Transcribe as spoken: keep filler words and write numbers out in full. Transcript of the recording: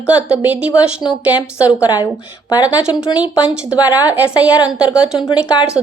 અંતર્ગત બે દિવસનો કેમ્પ શરૂ કરાયો. ભારતના ચૂંટણી પંચ દ્વારા એસઆઈઆર અંતર્ગત ચૂંટણી કાર્ડ.